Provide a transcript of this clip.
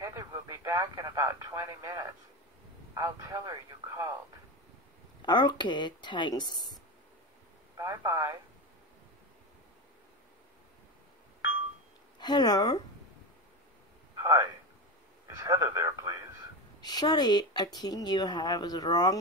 Heather will be back in about 20 minutes. I'll tell her you called. Okay, thanks. Bye-bye. Hello? Hi. Is Heather there, please? Sorry, I think you have the wrong